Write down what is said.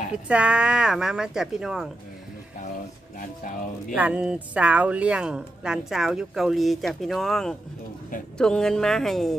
พิซซ่า มา มาจ้ะพี่น้อง เออ ลูกสาว หลานสาวเลี้ยง หลานสาวเลี้ยง หลานสาวอยู่เกาหลีจ้ะพี่น้อง ส่งเงินมาให้